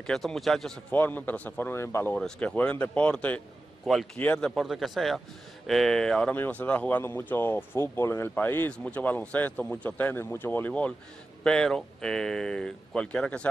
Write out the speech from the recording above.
Que estos muchachos se formen, pero se formen en valores, que jueguen deporte, cualquier deporte que sea. Ahora mismo se está jugando mucho fútbol en el país, mucho baloncesto, mucho tenis, mucho voleibol, pero cualquiera que sea.